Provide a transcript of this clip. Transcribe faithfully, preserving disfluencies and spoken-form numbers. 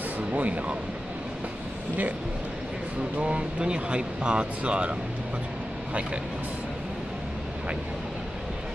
すごいな。で、フロントにハイパーツアラーとか書いてあります。はい。